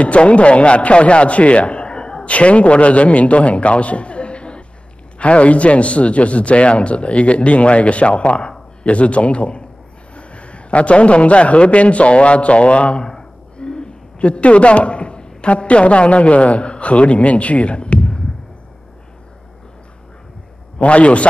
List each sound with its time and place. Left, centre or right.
0.0 s a man's voice: left
2.2 s a man's voice: left
13.0 s a sound: left
15.5 s a man's voice: left
20.8 s a man's voice: left